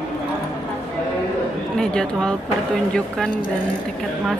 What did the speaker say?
Ini jadwal pertunjukan dan tiket masuk.